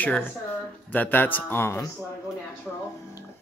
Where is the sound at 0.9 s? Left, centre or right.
Left.